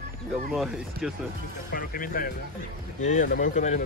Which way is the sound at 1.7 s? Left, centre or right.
Left.